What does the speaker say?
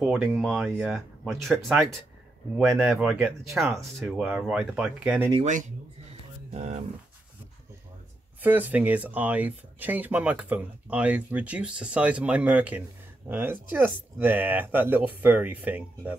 Recording my trips out whenever I get the chance to ride the bike again anyway. First thing is I've changed my microphone. I've reduced the size of my merkin. It's just there, that little furry thing.